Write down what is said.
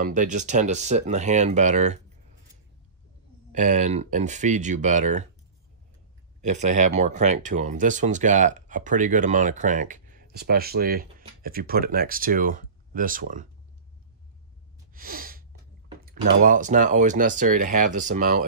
They just tend to sit in the hand better and feed you better if they have more crank to them. This one's got a pretty good amount of crank, especially if you put it next to this one. Now, while it's not always necessary to have this amount,